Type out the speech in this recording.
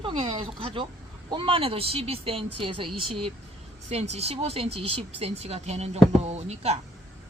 종에 속하죠. 꽃만 해도 12cm에서 20cm, 15cm, 20cm가 되는 정도니까.